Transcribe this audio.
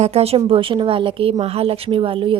ఆకాశం భూషణ్ వాళ్ళకి మహాలక్ష్మి వాళ్ళు.